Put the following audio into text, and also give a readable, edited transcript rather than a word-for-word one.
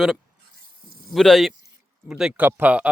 Buradaki kapağı.